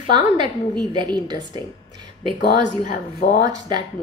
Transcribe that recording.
Found that movie very interesting because you have watched that